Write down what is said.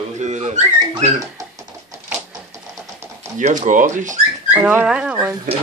You're gorgeous. I know, I like that one.